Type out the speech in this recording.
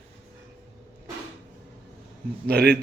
Narendra.